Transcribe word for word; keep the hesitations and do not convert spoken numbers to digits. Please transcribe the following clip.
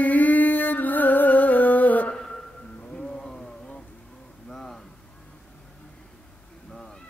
نعم نعم.